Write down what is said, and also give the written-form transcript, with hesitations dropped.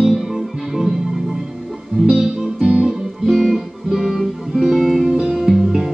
(no speech)